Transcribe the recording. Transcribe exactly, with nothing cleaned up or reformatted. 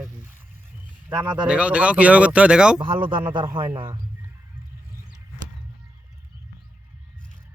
দানাদার। দেখাও দেখাও কিভাবে করতে হয় দেখাও। ভালো দানাদার হয় না।